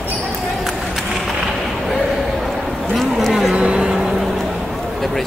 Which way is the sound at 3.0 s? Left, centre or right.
Centre.